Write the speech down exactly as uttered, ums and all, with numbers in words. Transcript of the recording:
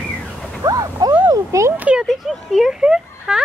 Oh, thank you. Did you hear her?